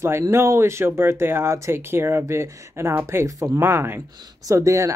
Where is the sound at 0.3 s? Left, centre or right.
Right.